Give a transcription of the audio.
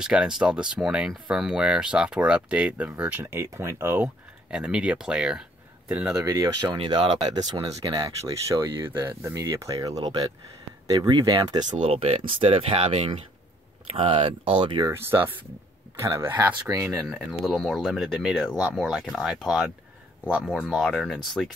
Just got installed this morning, firmware, software update, the version 8.0, and the media player. Did another video showing you the auto. This one is going to actually show you the media player a little bit. They revamped this a little bit. Instead of having all of your stuff kind of a half screen and a little more limited, they made it a lot more like an iPod, a lot more modern and sleek.